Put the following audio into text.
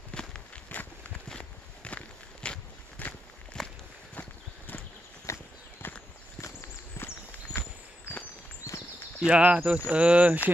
Ja, das.